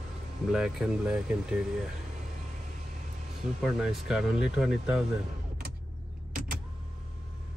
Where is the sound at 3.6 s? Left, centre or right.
Centre.